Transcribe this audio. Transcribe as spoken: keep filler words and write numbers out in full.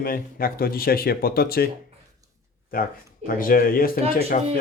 Jak to dzisiaj się potoczy. Tak, także jestem ciekaw.